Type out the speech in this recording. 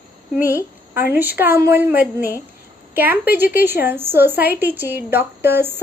Me Anushka Amol Madane, camp education सोसायटीची doctor.